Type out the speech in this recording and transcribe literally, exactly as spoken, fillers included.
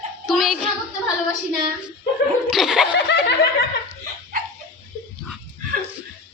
তুমি পড়াশোনা করতে ভালোবাসি না।